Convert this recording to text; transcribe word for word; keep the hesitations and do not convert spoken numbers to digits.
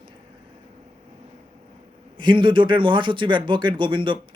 হিন্দু জোটের মহাসচিব অ্যাডভোকেট গোবিন্দ।